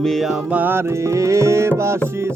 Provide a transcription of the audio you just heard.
তুমি আমারে বাসি।